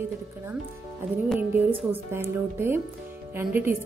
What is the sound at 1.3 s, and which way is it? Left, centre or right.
A woman's voice, centre.